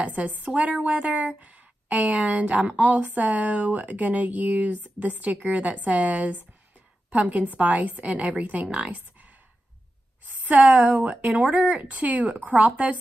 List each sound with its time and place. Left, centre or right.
0.0 s speech: right
10.5 s speech: right